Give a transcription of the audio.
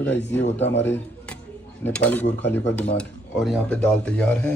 Guys ये होता है हमारे नेपाली गोरखालियों का दिमाग। और यहाँ पे दाल तैयार है।